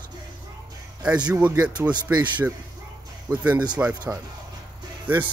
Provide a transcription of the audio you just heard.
as you will get to a spaceship within this lifetime. This